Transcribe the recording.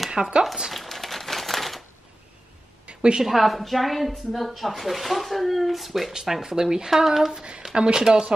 Have got. We should have giant milk chocolate buttons, which thankfully we have, and we should also